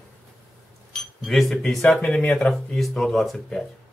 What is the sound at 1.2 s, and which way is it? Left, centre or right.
Speech, centre.